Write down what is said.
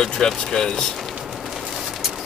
Trips because